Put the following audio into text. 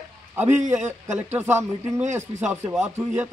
अभी कलेक्टर साहब मीटिंग में एसपी साहब से बात हुई है।